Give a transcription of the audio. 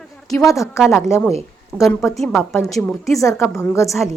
किंवा धक्का लागल्यामुळे गणपती बाप्पांची मूर्ती जर का भंग झाली.